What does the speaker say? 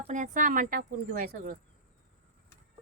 आपण ह्यात सामान टाकून घेऊया सगळं.